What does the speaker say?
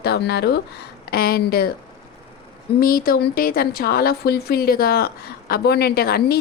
ఉన్నారు. అండ్ మీతో ఉంటే తను చాలా ఫుల్ఫిల్డ్గా, అబౌండెంట్గా అన్నీ.